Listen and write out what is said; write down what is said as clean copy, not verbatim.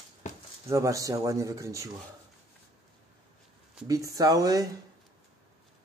Zobaczcie, jak ładnie wykręciło. Bit cały.